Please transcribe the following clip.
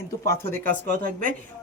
কিন্তু পাথরের কাজ করা থাকবে।